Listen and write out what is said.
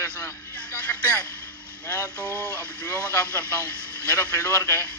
इसमें। क्या करते हैं आप? मैं तो अब जियो में काम करता हूँ, मेरा फील्ड वर्क है।